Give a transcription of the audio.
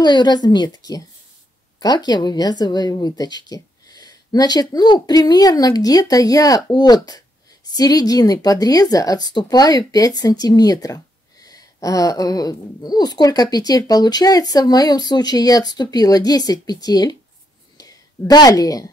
Делаю разметки. Как я вывязываю выточки. Значит, ну, примерно где-то я от середины подреза отступаю 5 сантиметров. Ну, сколько петель получается? В моем случае я отступила 10 петель. Далее.